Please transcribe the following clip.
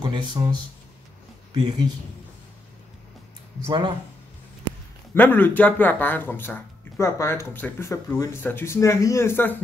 Connaissance périt. Voilà. Même le diable peut apparaître comme ça. Il peut apparaître comme ça. Il peut faire pleurer une statue. Ce n'est rien, ça.